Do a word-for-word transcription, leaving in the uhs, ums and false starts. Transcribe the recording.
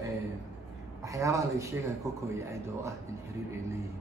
Waxyaabaha laga sheegayo Coco iyo Cayda oo ah in xiriir ay leeyihiin.